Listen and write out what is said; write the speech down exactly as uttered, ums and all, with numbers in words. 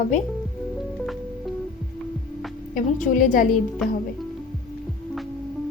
হবে এবং চুলে জ্বালিয়ে দিতে হবে।